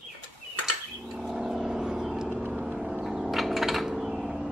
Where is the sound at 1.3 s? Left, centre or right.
Centre.